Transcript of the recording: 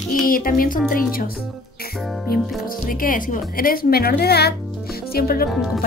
Y también son trinchos. Bien picosos. Así que si eres menor de edad, siempre lo.